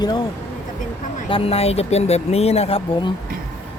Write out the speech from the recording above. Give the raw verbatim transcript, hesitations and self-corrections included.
เนาะ จะเป็นผ้าไหม ด้านในจะเป็นแบบนี้นะครับผม